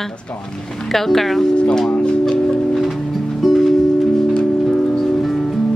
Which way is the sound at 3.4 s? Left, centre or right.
Centre.